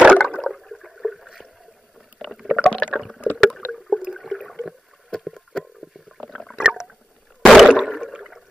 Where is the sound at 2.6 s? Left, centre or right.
Left.